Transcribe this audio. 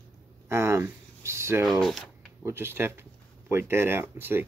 So we'll just have to wait that out and see.